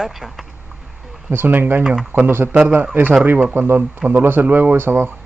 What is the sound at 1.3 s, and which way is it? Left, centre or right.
Speech, right.